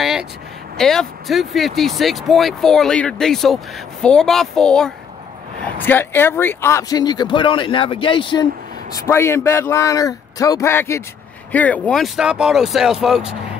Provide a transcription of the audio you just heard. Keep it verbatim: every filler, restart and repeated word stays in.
Ranch F two fifty six point four liter diesel four by four. It's got every option you can put on it: navigation, spray and bed liner, tow package. Here at One Stop Auto Sales, folks.